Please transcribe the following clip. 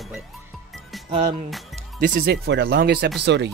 But this is it for the longest episode of